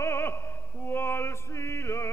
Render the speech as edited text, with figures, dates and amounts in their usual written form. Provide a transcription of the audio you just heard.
qual silenzio.